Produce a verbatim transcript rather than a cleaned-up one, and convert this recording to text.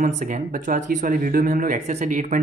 Once again बच्चों, आज की इस वाले वीडियो में हम लोग exercise eight point.